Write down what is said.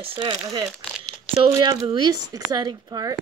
Sir, okay. So we have the least exciting part.